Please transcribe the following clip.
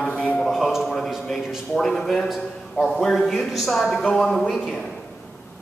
To be able to host one of these major sporting events, or where you decide to go on the weekend.